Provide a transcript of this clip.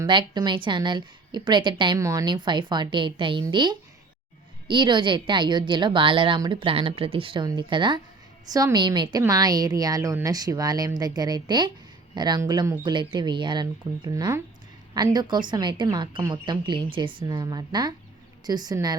Back to my channel. ఇప్పుడైతే time morning 5:40 అయితే అయింది. ఈరోజు అయితే అయోధ్యలో బాలరాముడి ప్రాణప్రతిష్ఠ ఉంది కదా. సో మేమైతే మా ఏరియాలో ఉన్న శివాలయం దగ్గర అయితే రంగుల ముగ్గులు అయితే వేయాలనుకుంటున్నాం. అందుకోసం అయితే మా అక్క మొత్తం క్లీన్ చేస్తుంది అనమాట. చూస్తున్నారు.